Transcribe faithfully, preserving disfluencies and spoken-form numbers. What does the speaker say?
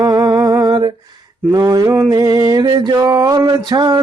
নয়নের জল ছাড়া।